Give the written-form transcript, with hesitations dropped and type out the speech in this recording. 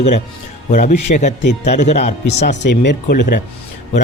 ஒரு அபிஷேகத்தை தருகிறார். பிசாசை மேற்கொள்கிற ஒரு